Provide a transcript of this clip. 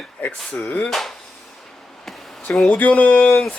X. 지금 오디오는